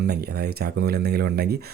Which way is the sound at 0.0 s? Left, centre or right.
Right.